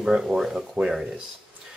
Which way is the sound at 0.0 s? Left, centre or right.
Centre.